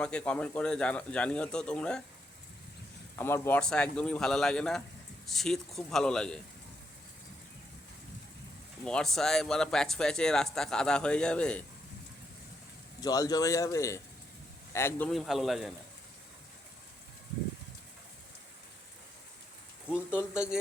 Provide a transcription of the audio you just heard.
আমাকে কমেন্ট করে জানিও তো তোমরা। আমার বর্ষা একদমই ভালো লাগে না, শীত খুব ভালো লাগে। বর্ষায় মানে প্যাচ প্যাচে রাস্তা কাদা হয়ে যাবে, জল জমে যাবে, একদমই ভালো লাগে না। ফুল তুলতে গিয়ে।